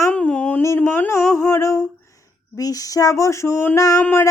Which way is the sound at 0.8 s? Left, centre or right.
Left.